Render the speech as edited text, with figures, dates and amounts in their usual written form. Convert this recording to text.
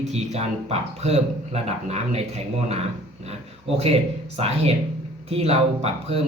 ธีการปรับเพิ่มระดับน้ำในแทงหม้อน้ำนะโอเค สาเหตุที่เราปรับเพิ่ม